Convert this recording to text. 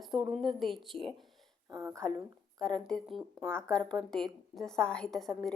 सोडूनच द्यायची आहे खालून, कारण ते आकार पण ते जसा आहे तसा.